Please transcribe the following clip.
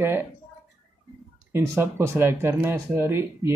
है, इन सब को सेलेक्ट करना है, सॉरी।